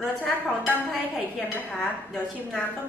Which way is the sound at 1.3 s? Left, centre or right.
Centre.